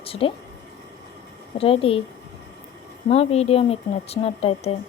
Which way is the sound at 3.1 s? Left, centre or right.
Left.